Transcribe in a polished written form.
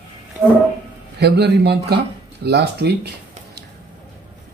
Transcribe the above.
फरवरी month का last week.